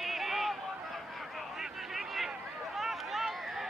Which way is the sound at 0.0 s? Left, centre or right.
Centre.